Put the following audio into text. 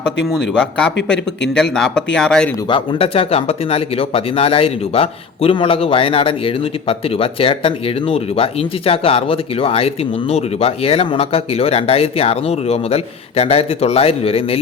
43 രൂപ. കാപ്പിപ്പരിപ്പ് കിൻഡൽ 46,000 രൂപ. ഉണ്ടച്ചാക്ക് 54 കിലോ 14,000 രൂപ. കുരുമുളക് വയനാടൻ 710 രൂപ. ചേട്ടൻ 700 രൂപ. ഇഞ്ചിച്ചാക്ക് 60 കിലോ 1300 രൂപ. ഏലം ഉണക്ക കിലോ 2600 രൂപ മുതൽ 2900 രൂപ വരെ.